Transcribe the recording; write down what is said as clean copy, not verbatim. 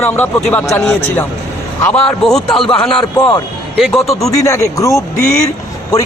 আমরা প্রতিবাদ জানিয়েছিলাম। আবার বহু তালবাহানার পর এই গত দুদিন আগে গ্রুপ ডির।